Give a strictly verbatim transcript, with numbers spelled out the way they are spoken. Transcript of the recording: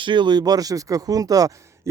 Шило і Баришівська хунта.